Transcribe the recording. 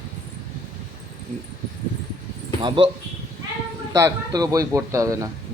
মাবো, থাক, তোকে বই পড়তে হবে না।